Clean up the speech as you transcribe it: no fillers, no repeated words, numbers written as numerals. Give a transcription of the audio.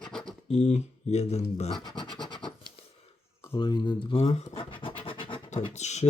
i 1B. Kolejne dwa to 3.